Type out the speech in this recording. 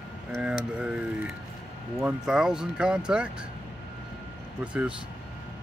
And a 1,000 contact with his.